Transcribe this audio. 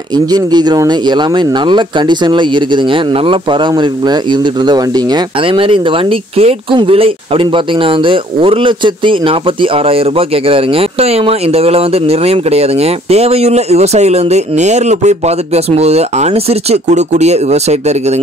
Engine கீக்ரவுண்டு எல்லாமே நல்ல கண்டிஷனில் இருக்குதுங்க. நல்ல பராமரிப்பில் இருந்துட்டு இருந்த வண்டிங்க. அதே மாதிரி இந்த வண்டி கேட்கும் விலை அப்படின்னு பார்த்தீங்கன்னா வந்து 1,46,000 ரூபாய் கேட்குறாருங்க. கட்டாயமாக இந்த விலை வந்து நிர்ணயம் கிடையாதுங்க. தேவையுள்ள விவசாயிகள் வந்து நேரில் போய் பார்த்துட்டு பேசும்போது அனுசரித்து கொடுக்கக்கூடிய விவசாயத்தான் இருக்குதுங்க.